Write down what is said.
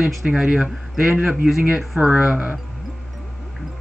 Interesting idea. They ended up using it for.